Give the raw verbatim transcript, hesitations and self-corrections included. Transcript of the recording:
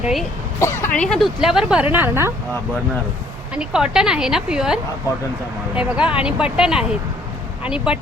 आणि हा धुतल्यावर भरणार ना? हा, भरणार. आणि कॉटन आहे ना प्युअर? हा, कॉटनचा माल. हे बघा, आणि बटन आहेत आणि बटन.